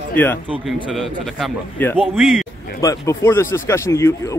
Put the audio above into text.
Yeah. Talking to the camera. Yeah. What we. But before this discussion, you.